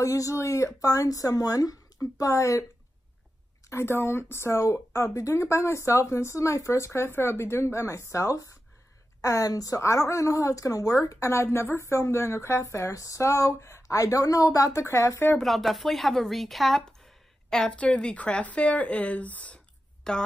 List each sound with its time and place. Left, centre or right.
0.0 s speech: left
3.7 s speech: left
9.2 s speech: left
9.8 s a woman's voice: left
11.3 s speech: left
13.9 s speech: left
14.7 s a woman's voice: left
15.3 s speech: centre
17.6 s speech: left
20.0 s a woman's voice: centre